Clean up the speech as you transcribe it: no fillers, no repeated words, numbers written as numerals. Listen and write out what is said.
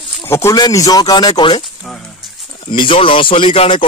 সকলোৱে নিজৰ কাৰণে কৰে, নিজৰ ল'ৰা ছোৱালীৰ কাৰণে কৰে।